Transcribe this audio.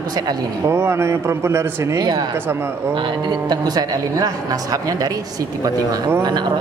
Said Ali ini. Oh, anak yang perempuan dari sini nikah sama. Oh. Nah, jadi Tengku Said Ali inilah nasabnya dari Siti Fatimah. Oh. Anak.